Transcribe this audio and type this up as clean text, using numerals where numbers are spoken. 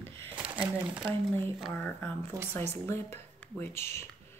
And then finally our full-size lip, which